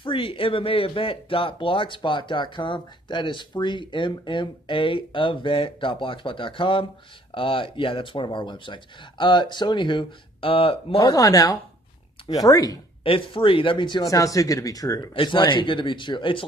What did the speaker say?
freemmaevent.blogspot.com. That is freemmaevent.blogspot.com. Yeah, that's one of our websites. So anywho, Mark, hold on now. Yeah. Free. It's free. That means you don't. Sounds too good to be true. It's not too good to be true. It's